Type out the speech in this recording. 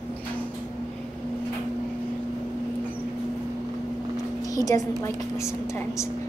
He doesn't like me sometimes.